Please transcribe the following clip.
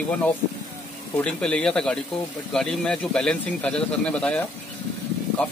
One of roading पे ले गया था गाड़ी को, बट गाड़ी में जो बैलेंसिंग था, जैसा सर ने बताया, काफ़ी।